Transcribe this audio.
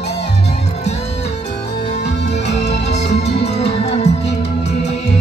(no speech)